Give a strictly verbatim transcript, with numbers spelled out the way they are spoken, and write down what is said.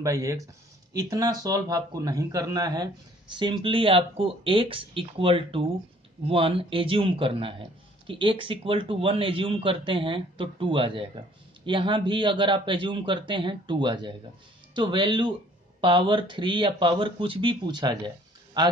By x. इतना solve आपको नहीं करना है, सिंपली आपको x equal to one assume करना है कि x equal to one assume करते हैं तो टू आ जाएगा। यहाँ भी अगर आप एज्यूम करते हैं टू आ जाएगा। तो value power three या पावर कुछ भी पूछा जाए।